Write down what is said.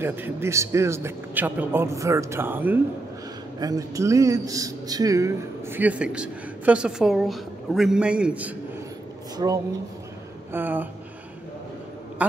That this is the Chapel of Verdun, and it leads to a few things. First of all, remains from